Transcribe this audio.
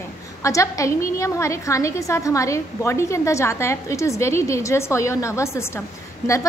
और जब एल्यूमिनियम हमारे खाने के साथ हमारे बॉडी के अंदर जाता है तो it is very dangerous for your nervous system. Nervous